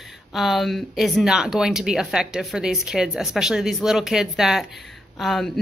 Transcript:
is not going to be effective for these kids, especially these little kids that